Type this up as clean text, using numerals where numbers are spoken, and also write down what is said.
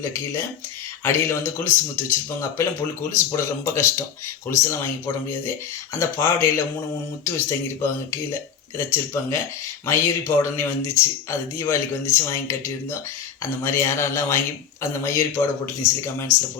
கீழே அடியில் வந்து கொலுசு முத்து வச்சுருப்பாங்க. அப்போல்லாம் கொலுசு போட ரொம்ப கஷ்டம், கொலுசெல்லாம் வாங்கி போட முடியாது. அந்த பாவாடையில் மூணு மூணு முத்து வச்சு தங்கியிருப்பாங்க, கீழே வச்சுருப்பாங்க. மயூரி பாவாடைன்னே வந்துச்சு, அது தீபாவளிக்கு வந்துச்சு, வாங்கி கட்டியிருந்தோம். அந்த மாதிரி யாரெல்லாம் வாங்கி அந்த மயூரி பாவாடை போட்டுருந்தீங்க சொல்லி கமெண்ட்ஸில்.